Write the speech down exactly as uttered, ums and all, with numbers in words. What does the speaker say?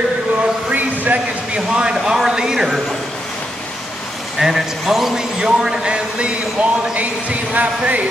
You are three seconds behind our leader. And it's only Jorn and Lee on eighteen lap pace.